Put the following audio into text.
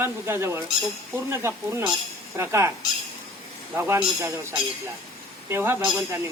बुद्धाजवळ तो पूर्णचा पूर्ण प्रकार भगवान बुद्धाजवळ सांगितला. तेव्हा भगवंतांनी.